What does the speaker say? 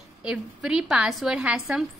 Every password has some